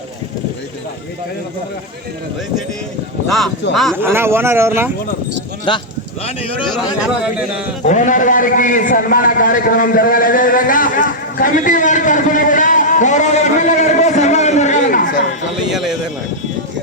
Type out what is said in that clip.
అన్నా, ఓనర్ ఎవరన్నా? ఓనర్ గారికి సన్మాన కార్యక్రమం జరగాలి. అదేవిధంగా కమిటీ వారి తరఫున కూడా గౌరవ ఎమ్మెల్యే గారికి సన్మానం జరగాలన్నా.